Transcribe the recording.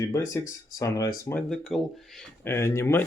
Basics, Sunrise Medical, Німеччина.